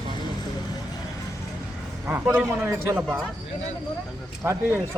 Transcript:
ఇప్పుడు మనం వేసుకోవాలబ్బా పార్టీ.